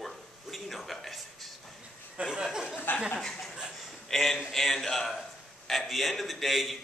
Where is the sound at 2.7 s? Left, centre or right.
Left.